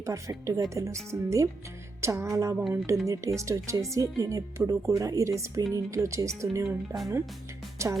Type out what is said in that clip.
పర్ఫెక్ట్గా తెలుస్తుంది. చాలా బాగుంటుంది టేస్ట్ వచ్చేసి. నేను ఎప్పుడూ కూడా ఈ రెసిపీని ఇంట్లో చేస్తూనే ఉంటాను. చాలా.